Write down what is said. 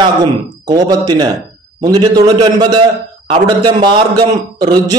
കോപത്തിന്. 399 അവിടുത്തെ മാർഗം ഋജു.